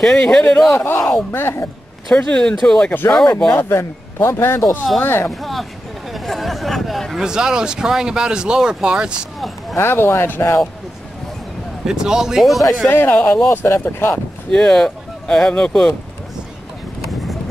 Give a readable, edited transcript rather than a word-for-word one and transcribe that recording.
Can he hit it off? Oh, man. Turns it into like a German power bomb. Nothing. Pump handle slam. And Mazzatto's crying about his lower parts. Avalanche now. It's all legal. What was I saying? I lost it after cock. Yeah, I have no clue.